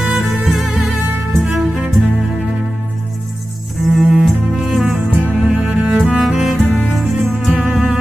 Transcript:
(no speech)